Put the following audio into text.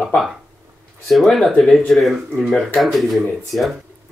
Alla pari. Se voi andate a leggere Il Mercante di Venezia,